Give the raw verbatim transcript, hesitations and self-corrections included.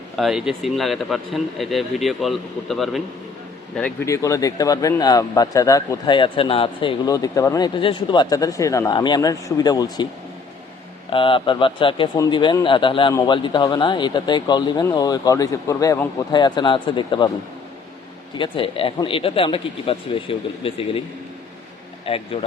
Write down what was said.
এই যে সিম লাগাতে পারছেন, এটা ভিডিও কল করতে পারবেন, ডাইরেক্ট ভিডিও কলে দেখতে পারবেন বাচ্চারা কোথায় আছে না আছে, এগুলোও দেখতে পারবেন। এটা যে শুধু বাচ্চাদের সেটা না, আমি আপনার সুবিধা বলছি। আপনার বাচ্চাকে ফোন দিবেন, তাহলে আর মোবাইল দিতে হবে না, এটাতে কল দিবেন, ও কল রিসিভ করবে এবং কোথায় আছে না আছে দেখতে পাবেন। ঠিক আছে, এখন এটাতে আমরা কি কি পাচ্ছি বেশি বেসিক্যালি এক জোড়া।